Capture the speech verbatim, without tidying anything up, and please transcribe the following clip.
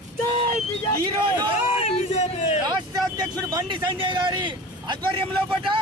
ఈ రోజు రాష్ట్ర అధ్యక్షుడు బండి సంజయ్ గారి ఆధ్వర్యంలో పట.